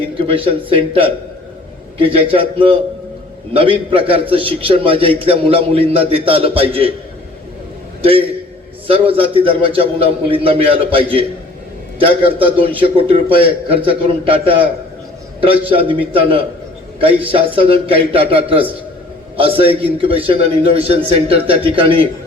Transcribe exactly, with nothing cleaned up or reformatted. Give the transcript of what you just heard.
Incubation centre की ज्याच्यातनं नवीन प्रकारचं शिक्षण माझ्या इथल्या मुला मुलींना देता आलं पाहिजे, ते सर्व जाती धर्माच्या मुला मुलींना मिळालं पाहिजे. त्याकरता दोनशे कोटी रुपये खर्च करून टाटा ट्रस्टच्या निमित्तानं काही शासन आणि काही टाटा ट्रस्ट असं एक इन्क्युबेशन आणि इनोव्हेशन सेंटर त्या ठिकाणी.